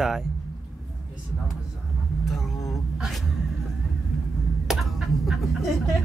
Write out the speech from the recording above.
Esi namazāna.